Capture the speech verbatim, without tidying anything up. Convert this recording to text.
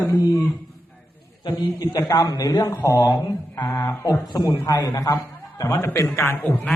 มี จะมีกิจกรรมในเรื่องของอาอบสมุนไพรนะครับ แต่ว่าจะเป็นการอบหน้า